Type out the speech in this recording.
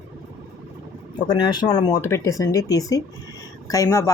ఒక నిమిషం అలా మూత పెట్టేసండి. తీసి కైమా.